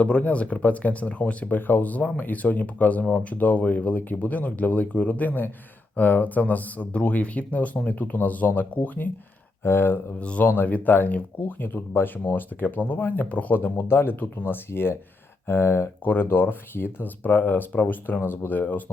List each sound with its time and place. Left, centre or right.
0.0 s speech: left
9.6 s speech: left
10.2 s speech: left
10.4 s speech: left
13.2 s speech: left
13.8 s speech: left